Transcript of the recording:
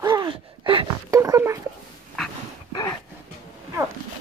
Don't come my face.